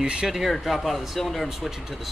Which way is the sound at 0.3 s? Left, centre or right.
Centre.